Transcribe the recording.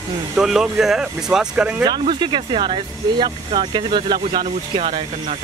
तो लोग जो है विश्वास करेंगे। जानबूझ के कैसे हारा है ये आप कैसे पता चला आपको जानबूझ के हारा है कर्नाटक?